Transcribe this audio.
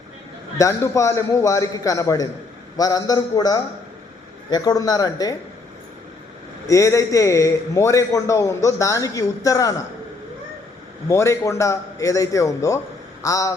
దండుపాలెము వారికి కనబడెను. వారందరూ కూడా ఎక్కడున్నారంటే ఏదైతే మోరేకొండ ఉందో దానికి ఉత్తరాన మోరేకొండ ఏదైతే ఉందో ఆ